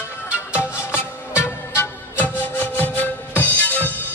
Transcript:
(no speech)